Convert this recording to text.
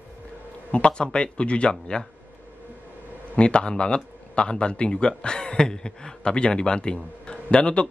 4-7 jam ya. Ini tahan banget, tahan banting juga. Tapi jangan dibanting. Dan untuk